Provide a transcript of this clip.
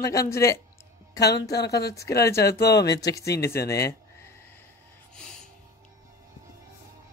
な感じで、カウンターの形作られちゃうとめっちゃきついんですよね。